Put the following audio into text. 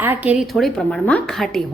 આ કેરી થોડી પ્રમાણમાં ખાટી.